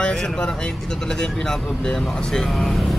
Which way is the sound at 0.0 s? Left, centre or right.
Centre.